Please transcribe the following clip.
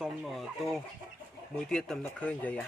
សុំទោសមួយទៀតតំនឹកឃើញនិយាយ។